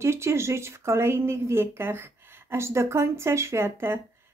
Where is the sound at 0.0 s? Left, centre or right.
Right.